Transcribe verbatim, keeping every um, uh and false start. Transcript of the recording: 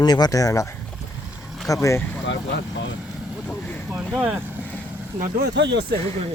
นี่ว่าแต่นะ ครับเอ 那多他要塞个。